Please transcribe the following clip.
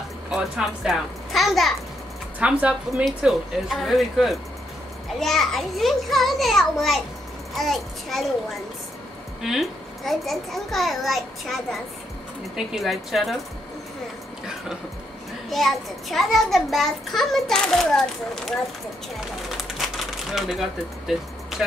Or thumbs down? Thumbs up. Thumbs up for me too. It's really good. Yeah, I think I like cheddar ones. Hmm? I think I like cheddar. You think you like cheddar? Mm-hmm. Yeah, the cheddar the best. Comment down below if you like the cheddar. No, they got the cheddar.